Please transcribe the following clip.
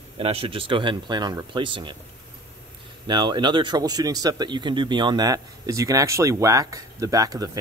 and I should just go ahead and plan on replacing it. Now, another troubleshooting step that you can do beyond that is you can actually whack the back of the fan.